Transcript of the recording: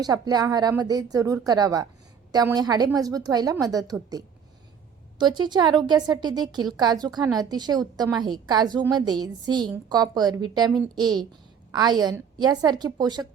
आपल्या आहारामध्ये जरूर करावा, त्यामुळे हाडे मजबूत व्हायला मदत होते. त्वचेच्या आरोग्यासाठी देखील काजू खाणं अतिशय उत्तम आहे. काजूमध्ये zinc, copper, vitamin A, iron यासारखी पोषक.